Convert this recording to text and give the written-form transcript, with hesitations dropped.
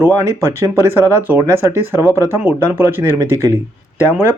आणि पश्चिम परिसराला जोडण्यासाठी सर्वप्रथम उड्डाणपुलाची निर्मिती केली. त्यामुळे.